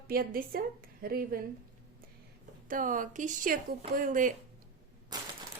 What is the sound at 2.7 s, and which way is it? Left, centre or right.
A woman's voice, right.